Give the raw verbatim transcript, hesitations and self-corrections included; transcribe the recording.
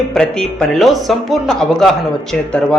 ప్రతి పనిలో సంపూర్ణ అవగాహన వచ్చిన తర్వాత.